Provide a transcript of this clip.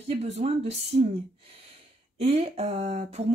Besoin de signes. Et pour moi,